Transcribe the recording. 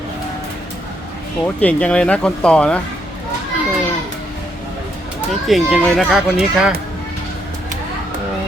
โอ้เก่งจังเลยนะคนต่อนะ เออ เก่งจังเลยนะคะ คนนี้ค่ะ โอ้